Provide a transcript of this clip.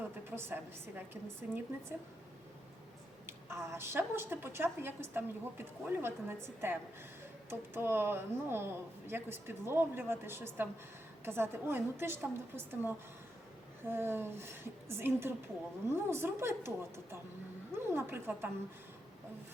Про себе всілякі несенітниці. А ще можете почати якось там його підколювати на ці теми. Тобто, ну, якось підловлювати, щось там казати: "Ой, ну ти ж там, допустимо, з Інтерполу, ну зроби то-то там, ну, наприклад, там.